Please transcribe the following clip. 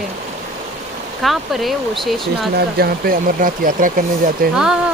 कहाँ पर है वो शेषनाग? शेषनाग जहाँ पे अमरनाथ यात्रा करने जाते हैं।